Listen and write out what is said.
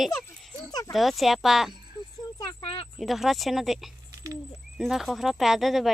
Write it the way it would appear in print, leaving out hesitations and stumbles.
ఇదో చేప, ఇది ఒకరా చిన్నది, ఇందాక ఒకరా పెద్దది.